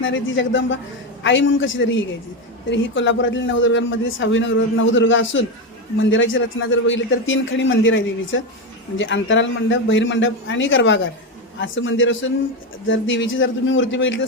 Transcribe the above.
असणारी ती जगदंबा आई म्हणून कशी तरी ही घ्यायची. तर ही कोल्हापुरातील नवदुर्गांमधील सहावी नवदुर्गा असून मंदिराची रचना जर बघितली तर तीन खणी मंदिर आहे देवीचं, म्हणजे अंतराल मंडप, बहिर्मंडप आणि गर्भागार असं मंदिर असून जर देवीची जर तुम्ही मूर्ती बघितली तर.